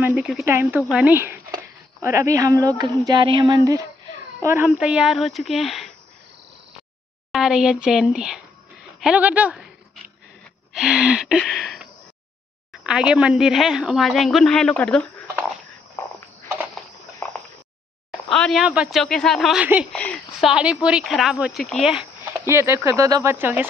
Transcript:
मंदिर, क्योंकि टाइम तो हुआ नहीं। और अभी हम लोग जा रहे हैं मंदिर और हम तैयार हो चुके हैं। आ रही है जयंती, हेलो कर दो। आगे मंदिर है, वहाँ जाएंगे। गुन हेलो कर दो। और यहाँ बच्चों के साथ हमारी साड़ी पूरी खराब हो चुकी है। ये देखो दो दो बच्चों के साथ।